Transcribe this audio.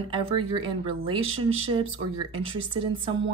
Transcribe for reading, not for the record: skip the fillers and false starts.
Whenever you're in relationships or you're interested in someone.